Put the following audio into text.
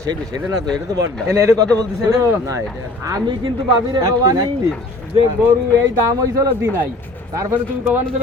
সেটা না তো, এটা তো বড় না। এটা কত বলতেছে? না, এটা আমি কিন্তু বাবিরে কবানি যে গরু এই দাম হইছিল দিনাই, তারপরে তুমি কবানি।